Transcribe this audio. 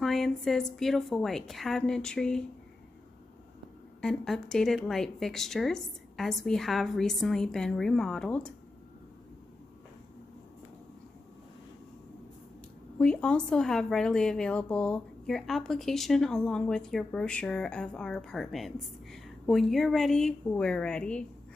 Appliances, beautiful white cabinetry, and updated light fixtures as we have recently been remodeled. We also have readily available your application along with your brochure of our apartments. When you're ready, we're ready.